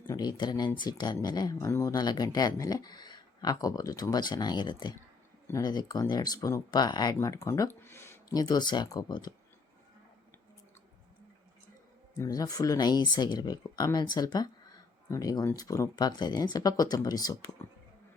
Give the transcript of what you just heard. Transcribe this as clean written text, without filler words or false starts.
ನೋಡಿ, ಈ ಥರ ನೆನೆಸಿಟ್ಟಾದಮೇಲೆ ಒಂದು 3-4 ಗಂಟೆ ಆದಮೇಲೆ ಹಾಕೋಬೋದು, ತುಂಬ ಚೆನ್ನಾಗಿರುತ್ತೆ. ನೋಡಿ, ಅದಕ್ಕೆ 1-2 ಸ್ಪೂನ್ ಉಪ್ಪು ಆ್ಯಡ್ ಮಾಡಿಕೊಂಡು ನೀವು ದೋಸೆ ಹಾಕೋಬೋದು. ನೋಡಿದ್ರೆ ಫುಲ್ಲು ನೈಸಾಗಿರಬೇಕು. ಆಮೇಲೆ ಸ್ವಲ್ಪ ನೋಡಿ, ಈಗ ಒಂದು ಸ್ಪೂನ್ ಉಪ್ಪು ಹಾಕ್ತಾಯಿದ್ದೀನಿ, ಸ್ವಲ್ಪ ಕೊತ್ತಂಬರಿ ಸೊಪ್ಪು.